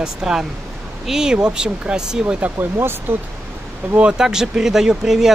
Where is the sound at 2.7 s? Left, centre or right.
Right.